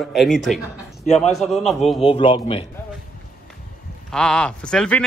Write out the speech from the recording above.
Anything. ये हमारे साथ होता ना वो व्लॉग में। हाँ, सेल्फी।